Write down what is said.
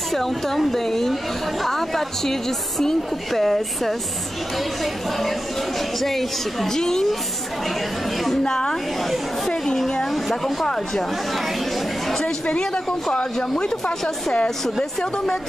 São também a partir de 5 peças. Gente, jeans na Feirinha da Concórdia. Gente, Feirinha da Concórdia, muito fácil acesso. Desceu do metrô.